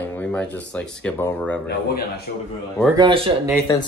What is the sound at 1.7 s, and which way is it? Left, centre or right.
Speech, left.